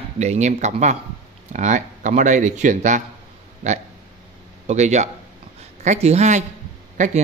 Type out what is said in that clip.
Để anh em cắm vào. Đấy, cắm vào đây để chuyển ra. Đấy. Ok chưa? Cách thứ hai.